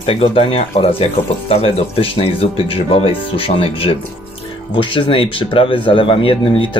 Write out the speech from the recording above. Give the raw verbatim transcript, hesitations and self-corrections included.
Tego dania oraz jako podstawę do pysznej zupy grzybowej z suszonych grzybów. Włoszczyznę i przyprawy zalewam jednym litrem.